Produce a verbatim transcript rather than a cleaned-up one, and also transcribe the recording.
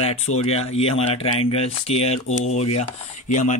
X हो गया, ये हमारा ट्रायंगल स्क्वायर ओ हो गया, ये हमारा।